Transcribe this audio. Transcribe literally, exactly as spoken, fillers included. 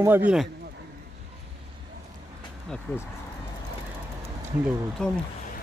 Numai bine! A fost. Unde o doamnă?